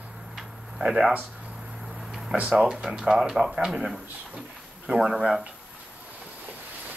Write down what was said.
I had to ask myself and God about family members who weren't around.